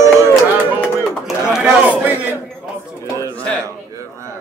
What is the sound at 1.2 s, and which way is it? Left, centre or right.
Speech, centre.